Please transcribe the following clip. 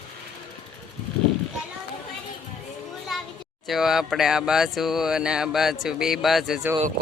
જો આપણે આ બાજુ અને આ બાજુ, બે બાજુ જો.